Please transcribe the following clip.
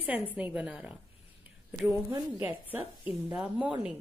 Sense नहीं बना रहा। Rohan gets up in the morning.